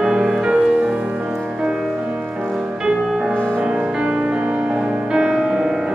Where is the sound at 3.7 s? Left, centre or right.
Centre.